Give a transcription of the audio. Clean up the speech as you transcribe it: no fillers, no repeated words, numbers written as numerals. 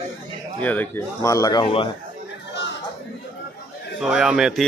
ये देखिए माल लगा हुआ है, सोया मेथी।